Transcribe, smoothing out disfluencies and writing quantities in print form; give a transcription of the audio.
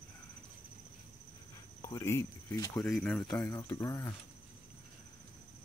Quit eating. If he quit eating everything off the ground.